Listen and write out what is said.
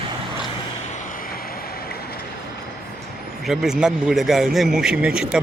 Żeby znak był legalny, musi mieć